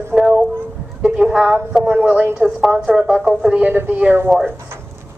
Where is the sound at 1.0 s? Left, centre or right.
Centre.